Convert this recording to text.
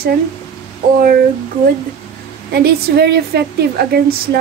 Or good, and it's very effective against.